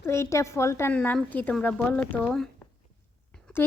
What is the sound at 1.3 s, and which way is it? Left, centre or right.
Speech, left.